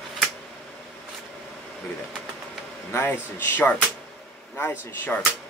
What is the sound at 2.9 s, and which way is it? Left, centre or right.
Speech, left.